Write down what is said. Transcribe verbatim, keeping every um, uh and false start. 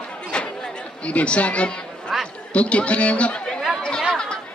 มีเด็กสร้างครับ ต้องเก็บคะแนนครับ